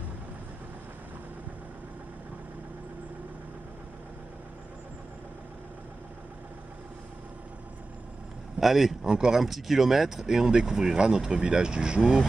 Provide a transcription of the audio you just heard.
Allez, encore un petit kilomètre et on découvrira notre village du jour,